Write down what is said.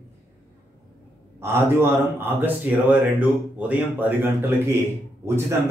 ఆదివారం ఆగస్టు 22 ఉదయం 10 గంటలకి ఉచితంగా.